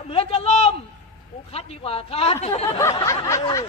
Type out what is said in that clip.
เหมือนจะล่มกูคัดดีกว่าครับ